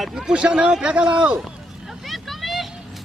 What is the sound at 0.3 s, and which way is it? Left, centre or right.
Speech, right.